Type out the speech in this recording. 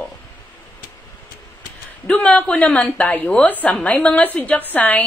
Dumako naman tayo sa may mga zodiac sign.